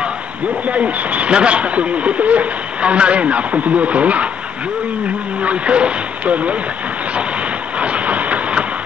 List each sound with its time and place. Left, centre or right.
0.7 s speech: right
5.4 s speech: right
7.8 s train: right